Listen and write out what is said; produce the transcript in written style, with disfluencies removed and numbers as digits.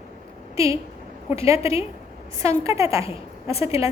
ती कुठल्या तरी संकटात आहे असं तिला.